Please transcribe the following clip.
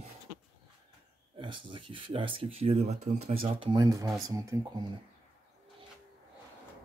Essas aqui, essa que eu queria levar tanto, mas é o tamanho do vaso, não tem como, né?